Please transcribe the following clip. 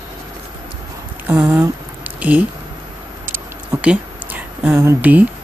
A, okay, D.